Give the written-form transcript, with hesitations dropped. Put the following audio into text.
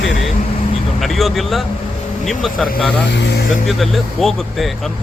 ಇದು ನಡೆಯೋದಿಲ್ಲ, ನಿಮ್ಮ ಸರ್ಕಾರ ಸದ್ಯದಲ್ಲೇ ಹೋಗುತ್ತೆ ಅಂತ.